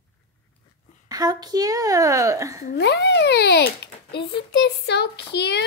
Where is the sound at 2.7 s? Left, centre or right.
Left.